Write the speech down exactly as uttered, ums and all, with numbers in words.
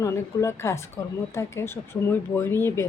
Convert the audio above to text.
অনেকগুলো কাজকর্ম থাকে, সবসময় বই নিয়ে।